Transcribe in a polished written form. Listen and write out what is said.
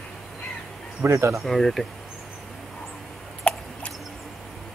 ഇവിടെ ഇട്ടാലോ? ഇവിടെ.